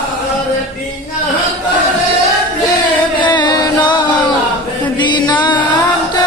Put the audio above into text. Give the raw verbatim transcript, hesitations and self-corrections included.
দিনা।